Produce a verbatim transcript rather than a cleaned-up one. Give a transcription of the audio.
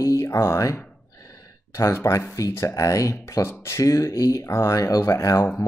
E I times by theta A plus two E I over L.